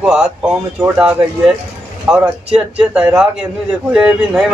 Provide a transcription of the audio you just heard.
को हाथ पाँव में चोट आ गई है और अच्छे अच्छे तैराक यानी देखो ये भी नहीं।